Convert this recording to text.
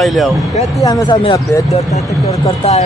आओ। कहती है हमेशा मेरा पेट दर्द करता है।